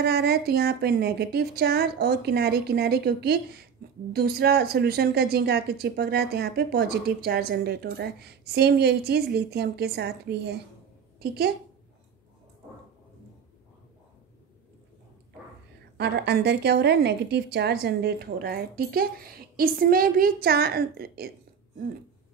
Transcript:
आ रहा है तो यहाँ पे नेगेटिव चार्ज, और किनारे किनारे क्योंकि दूसरा सोल्यूशन का जिंक आके चिपक रहा है तो यहाँ पे positive charge generate हो रहा है। सेम यही चीज़ लिथियम के साथ भी है, ठीक है। और अंदर क्या हो रहा है, negative charge generate हो रहा है, ठीक है। इसमें भी चार्ज।